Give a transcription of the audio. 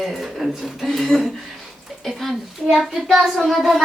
Hadi canım. Efendim? Yaptıktan sonra da.